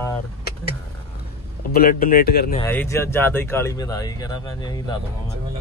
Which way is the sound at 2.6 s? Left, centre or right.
Centre.